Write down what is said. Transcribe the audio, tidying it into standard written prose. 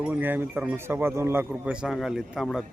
बघून घ्या मित्रांनो, 2.25 लाख रुपये सांगाले तांबडा.